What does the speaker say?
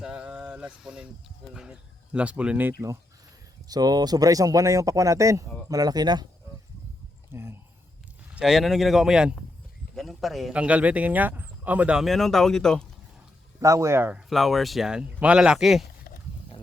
Sa last pollinate. Last pollinate, no? So, sobra isang buwan na yung pakwan natin. Oo. Malalaki na. Yan. Si Ayan, anong ginagawa mo yan? Ganun pa rin. Tanggal ba? Tingin nga. Ah, madami. Anong tawag dito? Flower. Flowers yan. Mga lalaki.